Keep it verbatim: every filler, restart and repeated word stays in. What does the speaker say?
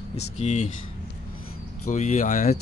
इसकी। तो ये आया है।